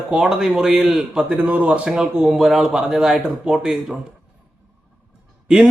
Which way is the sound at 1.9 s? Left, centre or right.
Centre.